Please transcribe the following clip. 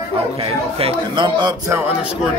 Okay. And I'm Uptown underscore.